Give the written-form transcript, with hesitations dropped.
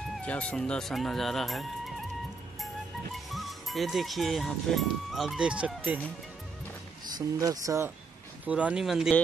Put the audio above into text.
क्या सुंदर सा नज़ारा है। ये देखिए यहाँ पे आप देख सकते हैं सुंदर सा पुरानी मंदिर।